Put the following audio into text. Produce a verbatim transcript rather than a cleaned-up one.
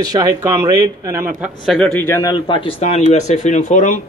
Shahid Comrade, and I'm a Secretary General, Pakistan U S A Freedom Forum.